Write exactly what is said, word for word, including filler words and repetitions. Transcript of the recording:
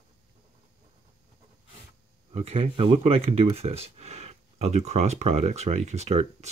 Okay, now look what I can do with this. I'll do cross products, right? You can start